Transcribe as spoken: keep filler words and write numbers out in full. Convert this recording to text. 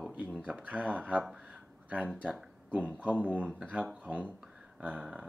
อิงกับค่าครับ การจัดกลุ่มข้อมูลนะครับของอา